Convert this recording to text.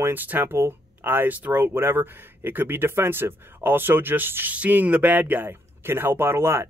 Temple, eyes, throat, whatever. It could be defensive. Also, just seeing the bad guy can help out a lot.